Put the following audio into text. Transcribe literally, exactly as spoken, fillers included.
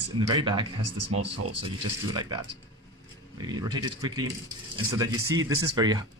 In the very back has the smallest hole, so you just do it like that. Maybe rotate it quickly, and so that you see this is very